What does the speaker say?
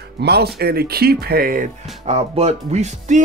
Mouse and a keypad, but we still